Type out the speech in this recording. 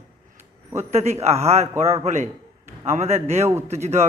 অত্যাধিক আহার করার ফলে আমাদের দেহ উত্তেজিত হবে।